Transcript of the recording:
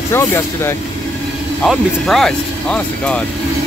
Strobe yesterday. I wouldn't be surprised, honest to God.